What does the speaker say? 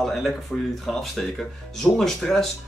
En lekker voor jullie te gaan afsteken. Zonder stress.